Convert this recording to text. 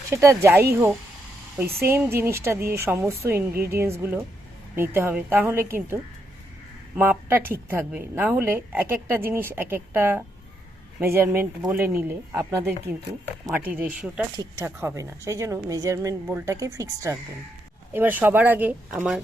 সেটা যাই হোক, ওই সেম জিনিসটা দিয়ে সমস্ত ইনগ্রিডিয়েন্টসগুলো নিতে হবে, তাহলে কিন্তু মাপটা ঠিক থাকবে। না হলে এক একটা জিনিস এক একটা মেজারমেন্ট বলে নিলে আপনাদের কিন্তু মাটির রেশিওটা ঠিকঠাক হবে না। সেই জন্য মেজারমেন্ট বোলটাকে ফিক্সড রাখবেন। এবার সবার আগে আমার